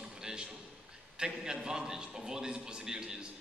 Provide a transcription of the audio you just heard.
Potential, taking advantage of all these possibilities.